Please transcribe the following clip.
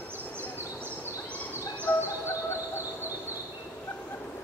(no speech)